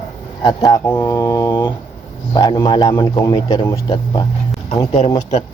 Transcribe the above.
At kung paano malaman kung may thermostat pa. Ang thermostat.